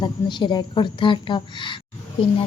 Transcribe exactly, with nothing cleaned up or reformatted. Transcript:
അതൊക്കെ ഒന്ന് ശരിയാക്കി കൊടുത്താട്ടോ. പിന്നെ.